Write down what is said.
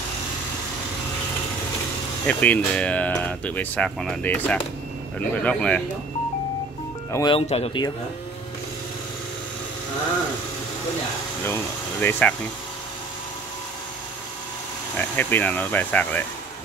Hết pin thì tự về sạc hoặc là để sạc, ấn vào góc này. Ông ơi, ông chờ cho tí không? Đúng, để sạc nhé. Đấy, hết pin là nó về sạc đấy.